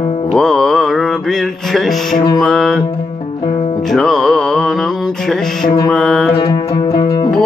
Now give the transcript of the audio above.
Var bir çeşme, canım çeşme.